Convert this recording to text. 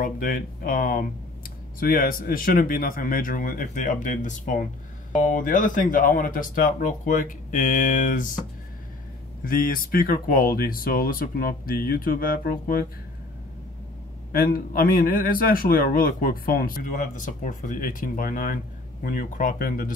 Update. So yes, it shouldn't be nothing major if they update this phone. So the other thing that I want to test out real quick is the speaker quality. So let's open up the YouTube app real quick. And I mean, it's actually a really quick phone. So you do have the support for the 18:9 when you crop in the